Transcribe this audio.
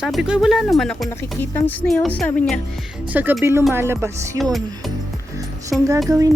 Sabi ko, "Eh, wala naman ako nakikitang snail." Sabi niya, sa gabi lumalabas yun. So, ang gagawin